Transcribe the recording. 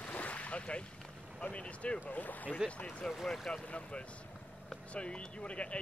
Okay. I mean, it's doable. We Is it? just need to work out the numbers. So you want to get